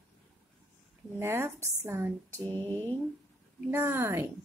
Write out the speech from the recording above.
Left slanting line.